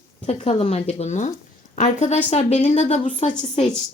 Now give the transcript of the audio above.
Takalım hadi bunu. Arkadaşlar, Belinda da bu saçı seçti.